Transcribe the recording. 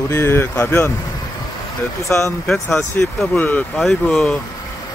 우리 가변 두산 140 더블 5.